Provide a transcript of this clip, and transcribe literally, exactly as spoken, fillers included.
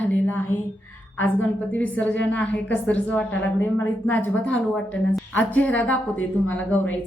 झालेला आहे. आज गणपती विसर्जन आहे. कसरच वाटायला लागले मला, इथनं अजिबात हलू वाटत. आज चेहरा दाखवते तुम्हाला गौराईचा.